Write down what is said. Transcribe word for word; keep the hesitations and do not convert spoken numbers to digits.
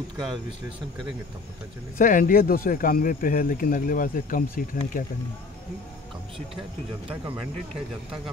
का विश्लेषण करेंगे तब पता चलेगा। Sir, N D A दो सौ इक्यानवे पे है, लेकिन अगले बार से कम सीट है, क्या कहेंगे? कम सीट है तो जनता का मैंडेट है, जनता का।